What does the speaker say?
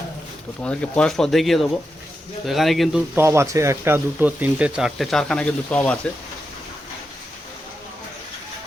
তো তোমাদেরকে পরস্পর দেখিয়ে দেবো। তো এখানে কিন্তু টব আছে, একটা, দুটো, তিনটে, চারটে, চারখানা কিন্তু টব আছে।